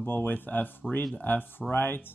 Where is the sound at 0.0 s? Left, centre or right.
Left.